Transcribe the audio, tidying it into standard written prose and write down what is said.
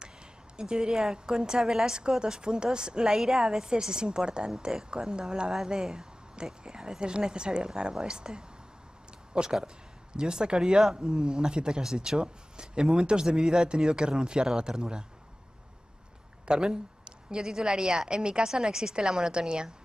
Yo diría Concha Velasco, dos puntos, la ira a veces es importante, cuando hablaba de que a veces es necesario el garbo este. Óscar. Yo destacaría una cita que has dicho. En momentos de mi vida he tenido que renunciar a la ternura. Carmen. Yo titularía: En mi casa no existe la monotonía.